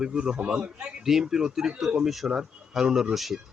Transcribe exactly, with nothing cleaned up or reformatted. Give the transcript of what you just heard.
হাবিবুর রহমান, ডিএমপির অতিরিক্ত কমিশনার হারুনুর রশীদ।